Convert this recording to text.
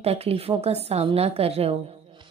तकलीफों का सामना कर रहे हो।